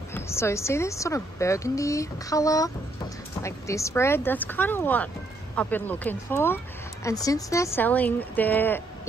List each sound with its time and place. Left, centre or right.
0.1 s a woman's voice: centre